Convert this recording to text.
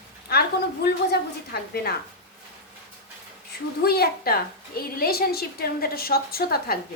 আর কোনো ভুল বোঝাবুঝি থাকবে না, শুধুই একটা এই রিলেশনশিপটার মধ্যে একটা স্বচ্ছতা থাকবে।